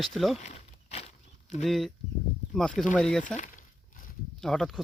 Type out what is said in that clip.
এসেছিল, দিয়ে মাছ কিছু মেরে গেছে হঠাৎ।